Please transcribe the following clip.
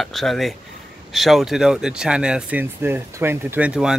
Actually shouted out the channel since the 2021